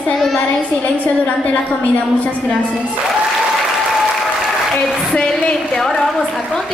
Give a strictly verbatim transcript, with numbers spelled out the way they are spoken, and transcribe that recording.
Celular en silencio durante la comida. Muchas gracias. Excelente. Ahora vamos a continuar.